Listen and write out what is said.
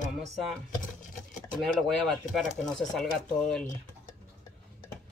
Primero lo voy a batir para que no se salga todo el.